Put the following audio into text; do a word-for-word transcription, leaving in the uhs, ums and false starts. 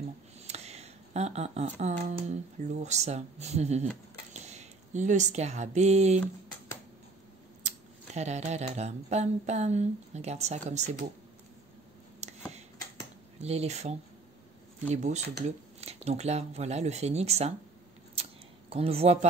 Un, un, un, un, l'ours, le scarabée. Tadadadadam, pam, pam. Regarde ça comme c'est beau. L'éléphant, il est beau ce bleu. Donc là, voilà le phénix, hein, qu'on ne voit pas.